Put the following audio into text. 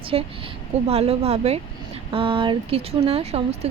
খুব ভালোভাবে। আর কিছু না, সমস্ত।